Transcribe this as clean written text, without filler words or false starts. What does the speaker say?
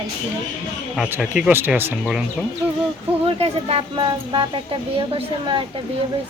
আচ্ছা, কি কষ্টে আছেন বলেন তো? ফুফুর কাছে বাপ মা, বাপ একটা বিয়ে করছে, মা একটা বিয়ে করছে।